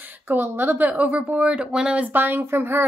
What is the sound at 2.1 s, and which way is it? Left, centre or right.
Speech, right.